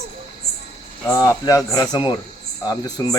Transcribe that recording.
आपल्या घरासमोर आमच्या सुनबाई.